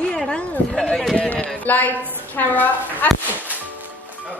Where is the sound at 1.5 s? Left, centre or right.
Left.